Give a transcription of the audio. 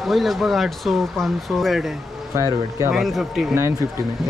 वही लगभग 800 500 बेड है। फायर बेड क्या बात है, 950 950 में।